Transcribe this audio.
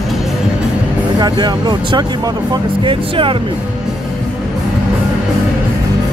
That goddamn little Chucky motherfucker scared the shit out of me.